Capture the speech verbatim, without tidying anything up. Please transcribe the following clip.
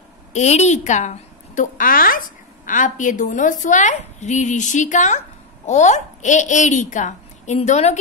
एड़ी का। तो आज आप ये दोनों स्वर री ऋषि का और ए एड़ी का, इन दोनों की।